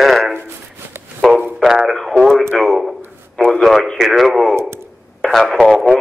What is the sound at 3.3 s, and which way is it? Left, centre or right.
Speech, centre.